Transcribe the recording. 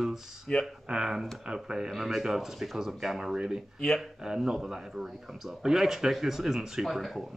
Yep. And I play an Omega just because of Gamma, really. Yep. Not that that ever really comes up. But your extra deck isn't super important.